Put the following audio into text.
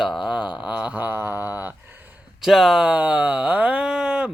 아하. 자.